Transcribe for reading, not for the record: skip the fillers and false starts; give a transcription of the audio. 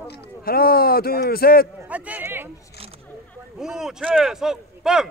하나, 둘, 셋. 무죄 석방!